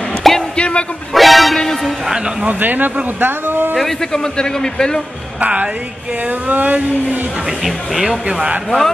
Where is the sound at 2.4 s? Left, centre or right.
Right.